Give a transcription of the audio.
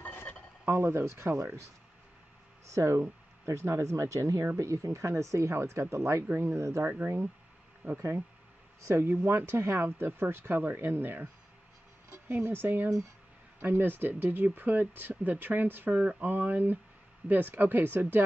all of those colors. So there's not as much in here, but you can kind of see how it's got the light green and the dark green. Okay, so you want to have the first color in there. Hey, Miss Ann, I missed it. Did you put the transfer on bisque? Okay, so